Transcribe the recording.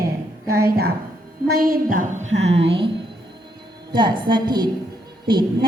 กายดับไม่ดับหาย จะสถิตติดแ